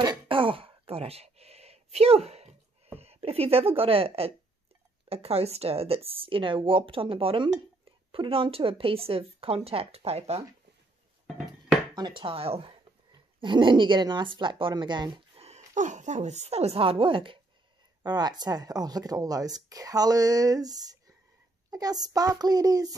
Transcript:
Oh, got it. Phew. But if you've ever got a coaster that's, you know, warped on the bottom, put it onto a piece of contact paper on a tile, and then you get a nice flat bottom again. Oh, that was hard work. All right, so, oh, look at all those colors. Look how sparkly it is.